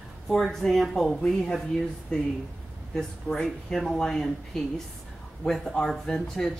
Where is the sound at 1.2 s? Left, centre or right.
Centre.